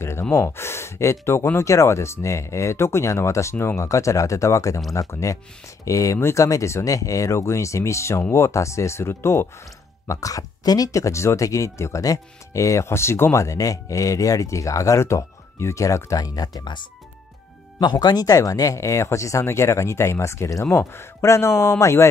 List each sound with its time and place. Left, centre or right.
0.0 s gasp: left
1.2 s speech: left
10.0 s speech: left
18.0 s speech: left